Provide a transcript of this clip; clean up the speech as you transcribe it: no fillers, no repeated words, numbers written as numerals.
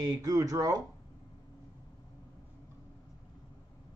Gaudreau.